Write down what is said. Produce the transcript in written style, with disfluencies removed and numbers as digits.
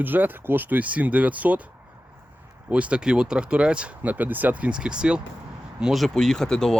Бюджет коштує 7900. Ось такий от тракторець на 50 кінських сил може поїхати до вас.